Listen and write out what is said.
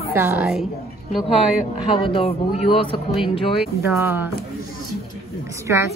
Side. Look how adorable. You also could enjoy the stress.